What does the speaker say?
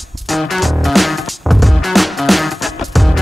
(no speech)